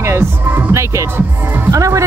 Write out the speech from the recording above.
Naked. I know.